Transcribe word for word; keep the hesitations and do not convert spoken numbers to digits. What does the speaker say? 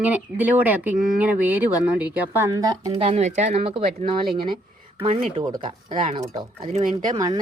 ഇങ്ങനെ ഇതിലൂടെയൊക്കെ ഇങ്ങനെ വേര് വന്നുകൊണ്ടിരിക്കും. അപ്പോൾ എന്താ എന്താന്ന് വെച്ചാൽ നമുക്ക് പറ്റുന്ന പോലെ ഇങ്ങനെ മണ്ണിട്ട് കൊടുക്കാം. അതാണ് കേട്ടോ. അതിന് വേണ്ടിയിട്ട് മണ്ണ്.